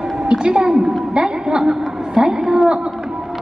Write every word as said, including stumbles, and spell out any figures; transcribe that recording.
いちばんライト斉藤。